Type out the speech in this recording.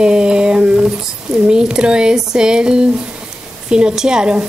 El ministro es el Finocchiaro.